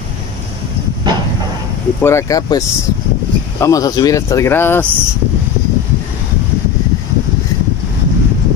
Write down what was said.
Y por acá pues vamos a subir estas gradas.